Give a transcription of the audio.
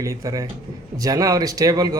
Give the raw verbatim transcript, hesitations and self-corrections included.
ಇಳೀತಾರೆ ಜನ. ಅವ್ರಿಗೆ ಸ್ಟೇಬಲ್.